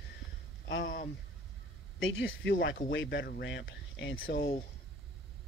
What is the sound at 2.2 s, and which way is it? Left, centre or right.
Speech, left.